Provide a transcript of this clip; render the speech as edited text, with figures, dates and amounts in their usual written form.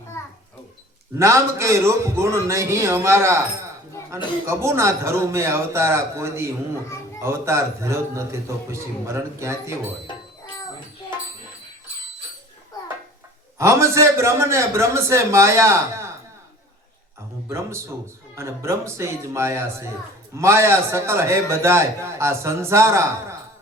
નામ કે રૂપ ગુણ નહીં અમારા, અને કબુ ના ધરું મેં અવતારા. કોઈ દી હું અવતાર ધર્યો જ નથી, તો પછી મરણ ક્યાંથી હોય? હમ સે બ્રહ્મ ને બ્રહ્મ સે માયા. હું બ્રહ્મ છું અને બ્રહ્મ સે જ માયા છે. માયા સકલ હે બધાય આ સંસારા.